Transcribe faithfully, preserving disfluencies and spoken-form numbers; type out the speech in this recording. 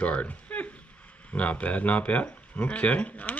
Card. Not bad, not bad. Okay. Not